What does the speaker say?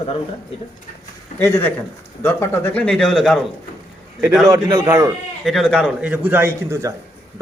গারলটা এটা, এই যে দেখেন দরপারটা দেখলেন, এটা হলো গারল। এটা হলো অরিজিনাল গারল। এটা হলো গারল, এই যে বুঝাই কিন্তু যায়।